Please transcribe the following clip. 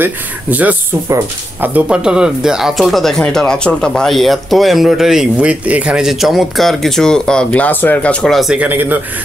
Just super. আর দোপাট্টার আঁচলটা দেখেন, এটার আঁচলটা ভাই এত এমব্রয়ডারি উইথ এখানে যে চমৎকার কিছু গ্লাস ওয়্যার কাজ করা আছে। এখানে কিন্তু।